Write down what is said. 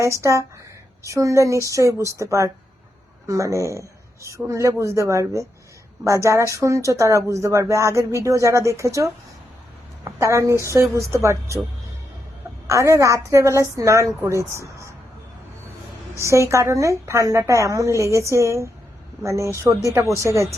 ভয়েসটা শুনলে নিশ্চয়ই বুঝতে মানে শুনলে বুঝতে পারবে, বা যারা শুনছো তারা বুঝতে পারবে। আগের ভিডিও যারা দেখেছো তারা নিশ্চয়ই বুঝতে পারছো। আরে রাত্রেবেলা স্নান করেছি, সেই কারণে ঠান্ডাটা এমন লেগেছে, মানে সর্দিটা বসে গেছে।